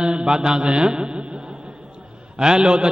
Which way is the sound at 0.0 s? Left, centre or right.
Right.